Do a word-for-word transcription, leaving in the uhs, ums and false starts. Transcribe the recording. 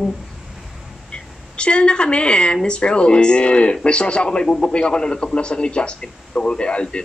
Chill na kami, Miss Rose. Yeah. Miss Rose, ako may bubuking ako na natuklasan ni Justin tungkol kay Alden.